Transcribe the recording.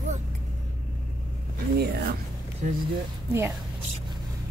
Look. Yeah. Should I just do it? Yeah.